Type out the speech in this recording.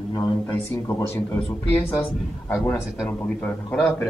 95% de sus piezas, algunas están un poquito desmejoradas, pero